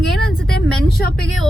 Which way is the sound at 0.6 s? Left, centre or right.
Left.